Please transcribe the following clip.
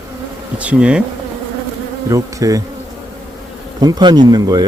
2층에 이렇게 봉판이 있는 거예요.